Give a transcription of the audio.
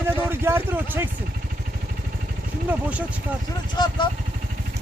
Doğru gerdir, o çeksin. Şunu da boşa çıkar. Şunu çıkart lan.